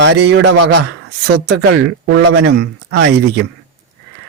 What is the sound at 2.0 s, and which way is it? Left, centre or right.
Speech, right.